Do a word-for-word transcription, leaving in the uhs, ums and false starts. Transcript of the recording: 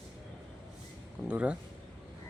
বন্ধুরা।